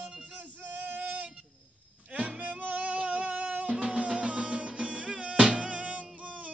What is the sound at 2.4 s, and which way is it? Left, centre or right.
Music, right.